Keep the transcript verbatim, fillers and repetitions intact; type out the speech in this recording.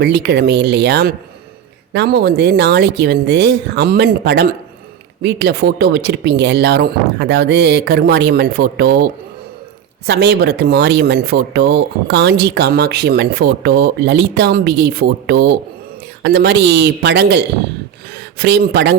வெள்ளிக்கிழமை இல்லையா? நாம் வந்து நாளைக்கு வந்து அம்மன் படம் வீட்டில் ஃபோட்டோ வச்சுருப்பீங்க எல்லாரும். அதாவது கருமாரியம்மன் ஃபோட்டோ, சமயபுரத்து மாரியம்மன் ஃபோட்டோ, காஞ்சி காமாட்சி அம்மன் ஃபோட்டோ, லலிதாம்பிகை ஃபோட்டோ, அந்த மாதிரி படங்கள், ஃப்ரேம் படங்கள்.